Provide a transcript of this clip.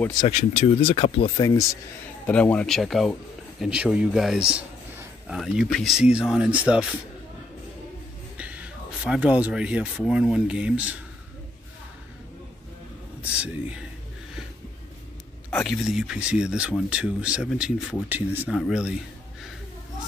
Section 2. There's a couple of things that I want to check out and show you guys UPCs on and stuff. $5 right here, 4-in-1 games. Let's see. I'll give you the UPC of this one too. 1714. It's not really.